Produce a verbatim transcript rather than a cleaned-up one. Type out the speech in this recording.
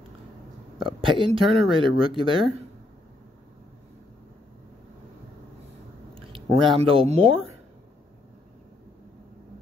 The Payton Turner rated rookie there. Randall Moore.